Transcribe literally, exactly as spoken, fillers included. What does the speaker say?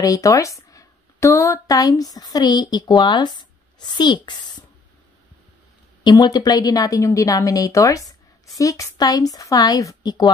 Numerators, two times three equals six. I-multiply din natin yung denominators. six times five equals